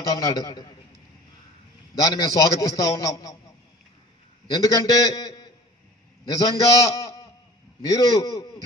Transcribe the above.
అన్నాడు. దాన్ని మేము స్వాగతిస్తా ఉన్నాం. ఎందుకంటే నిజంగా మీరు